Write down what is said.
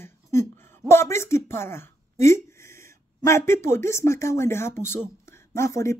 Bobrisky para. Eh? My people, this matter when they happen so, now for the